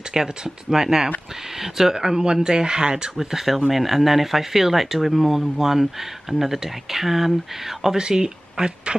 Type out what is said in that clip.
Together right now. So I'm one day ahead with the filming, and then if I feel like doing more than one another day I can. Obviously I've